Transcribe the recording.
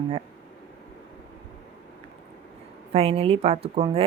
Finally பார்த்துக்கோங்க.